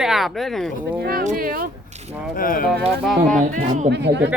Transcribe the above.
อาบด้วยนี่ บ่ บ่ บ่ บ่ ไม่ ถามก่อน ใครจะ